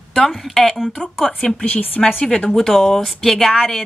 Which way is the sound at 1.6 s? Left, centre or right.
Left.